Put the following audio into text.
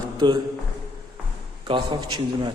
Qalxaq ikinci mərtəbəyə.